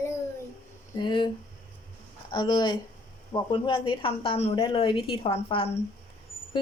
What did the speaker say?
เลย เออ เอาเลย บอกเพื่อนๆสิทำตามหนูได้เลยวิธีถอนฟัน